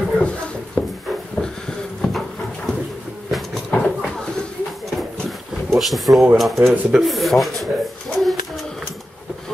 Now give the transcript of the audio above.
Watch the flooring up here, it's a bit fucked.